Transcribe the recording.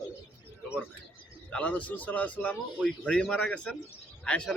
কবর হয়। আল্লাহ রসুল সাল্লাহ সাল্লামও ওই ঘরেই মারা গেছেন। আয়েশা।